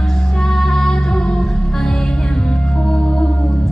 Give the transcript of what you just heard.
Shadow, I am cold.